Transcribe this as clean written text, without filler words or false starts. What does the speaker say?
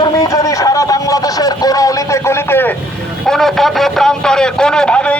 কর্মী যদি সারা বাংলাদেশের কোনো অলিতে গলিতে, কোনো পথে প্রান্তরে কোনোভাবেই।